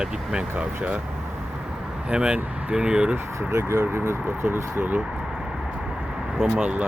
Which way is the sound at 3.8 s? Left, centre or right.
Right.